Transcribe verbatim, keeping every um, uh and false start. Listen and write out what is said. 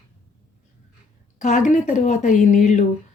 కాగిన తరువాత ఈ నీళ్లు.